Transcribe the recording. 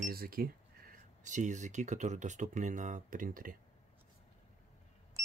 Языки. Все языки, которые доступны на принтере.